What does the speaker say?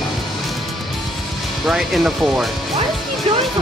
Right in the 4. Why is he going for